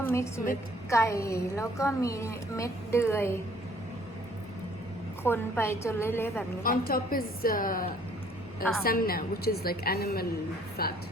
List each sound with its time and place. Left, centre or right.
0.0 s a woman's voice: centre
5.2 s a woman's voice: centre
6.6 s a woman's voice: left